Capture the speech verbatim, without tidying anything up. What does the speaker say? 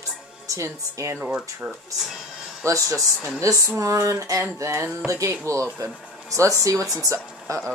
Tints and or terps. Let's just spin this one, and then the gate will open. So let's see what's inside. Uh-oh.